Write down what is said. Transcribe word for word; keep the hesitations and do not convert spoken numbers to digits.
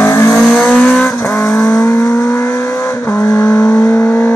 (no speech)